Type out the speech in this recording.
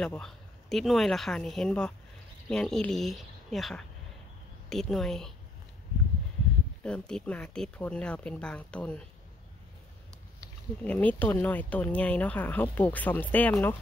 แล้วบ่ ติดหน่วยละค่ะ นี่เห็นบ่ แม่นอีหลี เนี่ยค่ะ ติดหน่วย เริ่มติดหมากติดผลแล้วเป็นบางต้น ยังมีต้นน้อยต้นใหญ่เนาะค่ะ เฮาปลูกซ่อมแซมเนาะ